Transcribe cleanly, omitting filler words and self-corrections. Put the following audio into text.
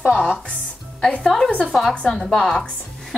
Fox. I thought it was a fox on the box.